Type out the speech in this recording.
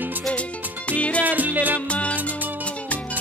Tirarle la mano.